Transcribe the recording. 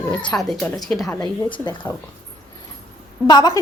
ছাদে চলো, আজকে ঢালাই হয়েছে, দেখাবো বাবাকে।